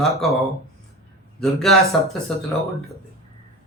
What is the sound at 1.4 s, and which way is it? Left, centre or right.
Speech, centre.